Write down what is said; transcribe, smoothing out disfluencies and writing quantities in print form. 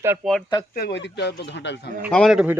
তারপর থাকতে ওই দিকটা ঘাটাল থানা। আমার একটা ভিডিও।